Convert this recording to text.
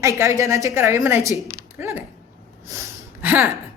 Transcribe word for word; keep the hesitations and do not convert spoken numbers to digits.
ऐकावे जनाचे करावे मनाचे. कळलं काय? हां.